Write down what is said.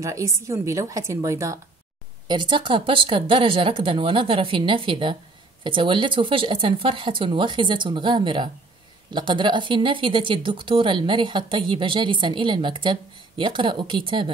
رئيسي بلوحة بيضاء. ارتقى باشكا الدرج ركضا ونظر في النافذة، فتولته فجأة فرحة واخزة غامرة. لقد رأى في النافذة الدكتور المرح الطيب جالسا إلى المكتب يقرأ كتابا.